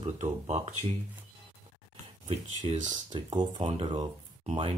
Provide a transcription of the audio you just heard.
Subroto Bagchi, which is the co-founder of Mind.